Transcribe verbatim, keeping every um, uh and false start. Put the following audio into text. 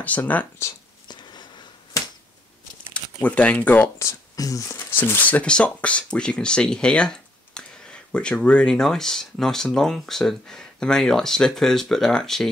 And that. We've then got some slipper socks, which you can see here, which are really nice, nice and long. So they're mainly like slippers, but they're actually